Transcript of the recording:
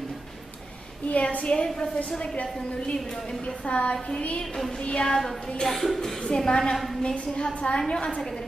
Y así es el proceso de creación de un libro. Empieza a escribir un día, 2 días, semanas, meses, hasta años, hasta que termina.